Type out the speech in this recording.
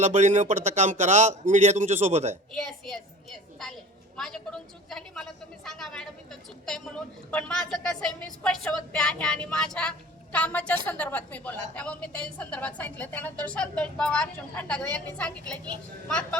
बळी न पडता काम करा, मीडिया तुमच्या सोबत आहे. येस, चालेल. माझ्याकडून चूक झाली, मला तुम्ही सांगा मॅडम इथं चुकतंय म्हणून. पण माझं कसं आहे, मी स्पष्ट वक्ते आहे आणि माझ्या कामाच्या संदर्भात मी बोला, त्यामुळे मी त्या संदर्भात सांगितलं. त्यानंतर संतोष भाऊ अर्जुन खंडागळे यांनी सांगितलं की महात्मा.